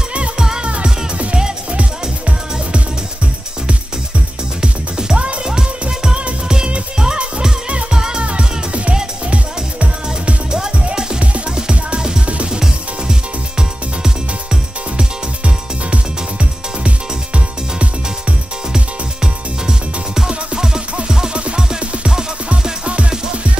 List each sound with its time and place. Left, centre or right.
0.4 s music: right
4.6 s music: right
5.1 s music: right
5.4 s music: right
7.9 s music: right
8.2 s music: right
15.0 s music: right
20.2 s music: right
22.8 s music: right